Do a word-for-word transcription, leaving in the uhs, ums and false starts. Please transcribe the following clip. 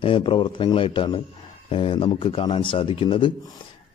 പ്രവർത്തനങ്ങളായിട്ടാണ് നമുക്ക് കാണാൻ സാധിക്കുന്നത്.